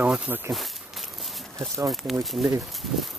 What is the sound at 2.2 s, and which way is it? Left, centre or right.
Speech, centre.